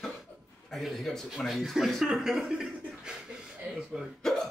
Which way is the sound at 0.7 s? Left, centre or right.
Centre.